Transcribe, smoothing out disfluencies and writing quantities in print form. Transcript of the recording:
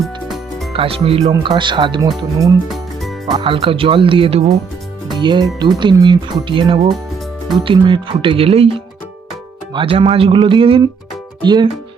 কাশ্মীরি লঙ্কা, স্বাদ মতো নুন, হালকা জল দিয়ে দেবো। দিয়ে 2-3 মিনিট ফুটিয়ে নেব। 2-3 মিনিট ফুটে গেলেই ভাজা মাছগুলো দিয়ে দিন। দিয়ে।